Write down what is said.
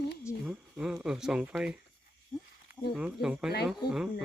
เออ ส่องไฟ เอา ส่องไฟ เอา เอา